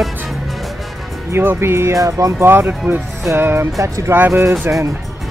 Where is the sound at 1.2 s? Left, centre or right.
Right.